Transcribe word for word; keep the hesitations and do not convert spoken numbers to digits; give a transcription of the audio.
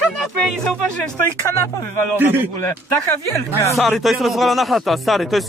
Kanapę, ja nie zauważyłem, stoi kanapa wywalona w ogóle. Taka wielka. Stary, to jest rozwalona chata, stary, to jest.